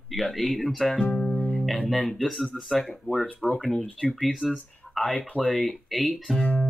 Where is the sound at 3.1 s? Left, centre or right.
Left.